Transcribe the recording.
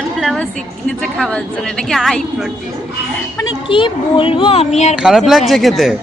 Sunflower seed কিনেছে খাওয়ার জন্য, এটা কি হাই প্রোটিন? মানে কি বলবো আমি আর খারাপ লাগছে খেতে?